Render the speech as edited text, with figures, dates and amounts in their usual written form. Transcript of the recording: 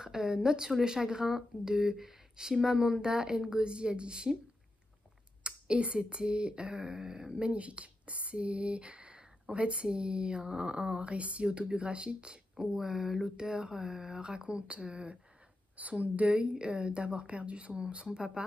Note sur le chagrin de Chimamanda Ngozi Adichie. Et c'était magnifique. En fait, c'est un récit autobiographique où l'auteur raconte son deuil d'avoir perdu son papa.